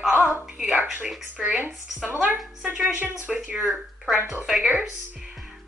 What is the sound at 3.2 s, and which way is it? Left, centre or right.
Speech, right.